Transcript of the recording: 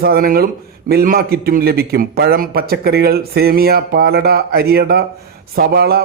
സാധനങ്ങളും മിൽമ കിറ്റും ലഭിക്കും. പഴം, പച്ചക്കറികൾ, സേമിയ, പാലട, അരിയട, സവാള,